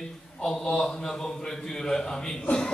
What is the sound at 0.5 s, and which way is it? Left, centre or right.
A man's voice, centre.